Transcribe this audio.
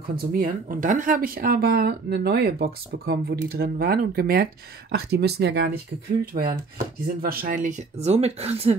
Konsumieren. Und dann habe ich aber eine neue Box bekommen, wo die drin waren und gemerkt, ach, die müssen ja gar nicht gekühlt werden. Die sind wahrscheinlich so mit